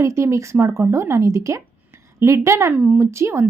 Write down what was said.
ರೀತಿ ಮಿಕ್ಸ್ ಮಾಡಿಕೊಂಡು ನಾನು ಇದಕ್ಕೆ ಲಿಡ್ಡನ್ನು ಮುಚ್ಚಿ ಒಂದು